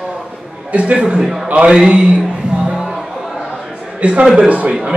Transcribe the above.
It's difficult. It's kind of bittersweet. I